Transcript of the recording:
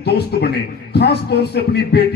दोस्त बने, खास तौर से अपनी बेटी।